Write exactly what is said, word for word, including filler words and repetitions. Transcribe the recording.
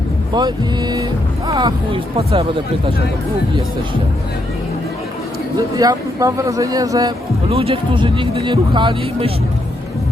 Bo i... A chuj, po co ja będę pytać o to? Głupi jesteście. Ja mam wrażenie, że ludzie, którzy nigdy nie ruchali, myślą.